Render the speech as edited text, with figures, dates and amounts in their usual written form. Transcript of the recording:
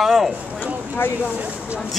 On.